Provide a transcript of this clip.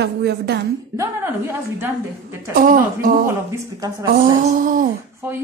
We have done? No. We have done the test. Oh, no, removal of these precancerous cells. For